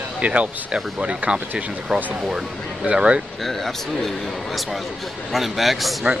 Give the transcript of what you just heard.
It helps everybody, competitions across the board. Is that right? Yeah, absolutely. You know, as far as running backs,